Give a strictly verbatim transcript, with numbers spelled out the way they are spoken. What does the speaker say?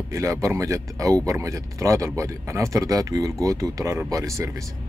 إلى برمجة أو برمجة throttle body, and after that we will go to throttle body service.